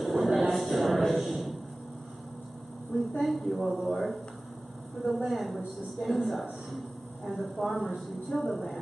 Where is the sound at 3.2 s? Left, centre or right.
Centre.